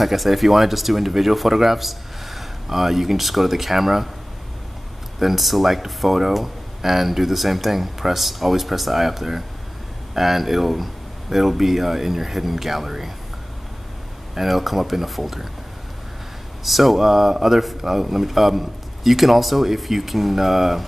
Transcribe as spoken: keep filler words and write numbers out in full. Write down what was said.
Like I said, if you wanna just do individual photographs, uh, you can just go to the camera, then select photo, and do the same thing. Press, always press the I up there, and it'll, it'll be, uh, in your hidden gallery, and it'll come up in a folder. So, uh, other, uh, let me, um, you can also, if you can, uh,